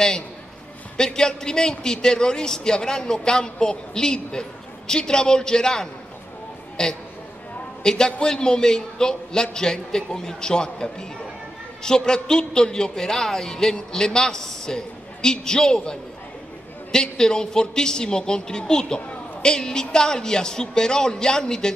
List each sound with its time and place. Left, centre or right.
0.9 s a man's voice: centre